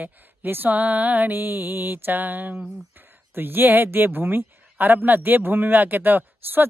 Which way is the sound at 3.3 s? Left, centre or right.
Right.